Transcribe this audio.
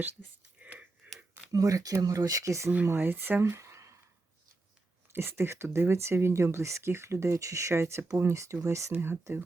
Мороки, морочки знімаються. Із тих, хто дивиться відео, близьких людей, очищається повністю весь негатив.